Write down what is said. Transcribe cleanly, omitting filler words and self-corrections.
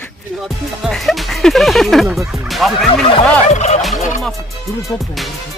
Bak ben bildim ha. Yanlış olmasın. Kuru top.